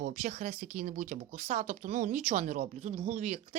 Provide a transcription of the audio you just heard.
взагалі хрест який-небудь, або коса, тобто ну нічого не роблю. Тут в голові.